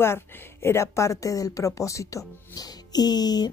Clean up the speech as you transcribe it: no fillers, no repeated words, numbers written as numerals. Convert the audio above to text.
Era parte del propósito. Y